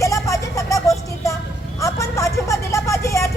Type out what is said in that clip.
केला पाहिजे सगळ्या गोष्टीचा, आपण पाठिंबा दिला पाहिजे या.